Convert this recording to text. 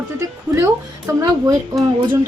খুলেও তোমরা ওজনটা।